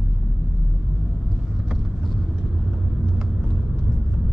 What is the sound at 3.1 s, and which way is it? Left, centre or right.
Vehicle, centre.